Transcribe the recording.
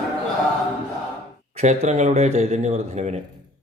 ക്ഷേത്രങ്ങളുടെ ചൈതന്യവർദ്ധനവിന്.